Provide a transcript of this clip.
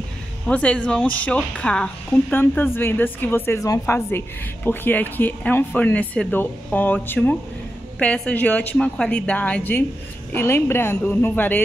Vocês vão chocar com tantas vendas que vocês vão fazer, porque aqui é um fornecedor ótimo, peças de ótima qualidade. E lembrando, no varejo